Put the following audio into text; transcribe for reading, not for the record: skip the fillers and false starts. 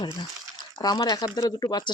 পারে না। আর আমার একার দ্বারা দুটো বাচ্চা।